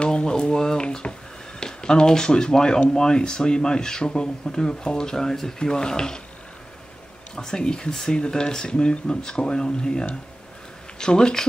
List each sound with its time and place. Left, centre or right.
0.0 s a sound: left
1.6 s speech: centre
7.3 s speech: centre